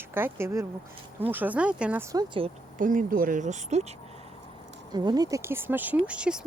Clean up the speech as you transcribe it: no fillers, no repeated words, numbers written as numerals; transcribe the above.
Чекайте, вирву. Тому що, знаєте, на сонці от помідори ростуть, вони такі смачнющі.